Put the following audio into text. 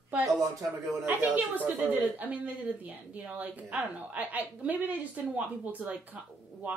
But a long time ago in a galaxy I think it was good they did far, far away. it. I mean, they did it at the end, you know, like, Yeah. I don't know. I maybe they just didn't want people to, like, walk.